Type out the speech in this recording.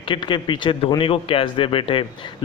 Wicket के पीछे धोनी को कैच दे बैठे।